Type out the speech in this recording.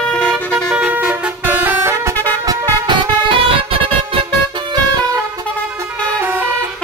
(no speech)